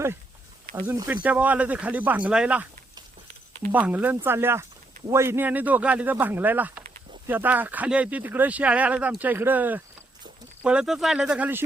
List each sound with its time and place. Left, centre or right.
0.9 s speech: centre
3.7 s speech: centre